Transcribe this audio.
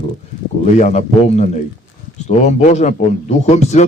Коли я наповнений Словом Божим, наповнений Духом Святим.